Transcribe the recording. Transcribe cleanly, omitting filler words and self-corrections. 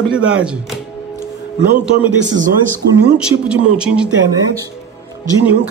Não tome decisões com nenhum tipo de montinho de internet, de nenhum.